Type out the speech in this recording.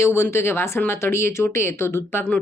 એવું બનતું કે વાસણમાં તળિયે ચોટે તો દૂધપાકનો.